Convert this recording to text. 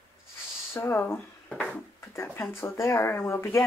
So put that pencil there and we'll begin.